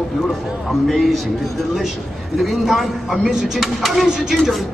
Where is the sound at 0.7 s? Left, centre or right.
Centre.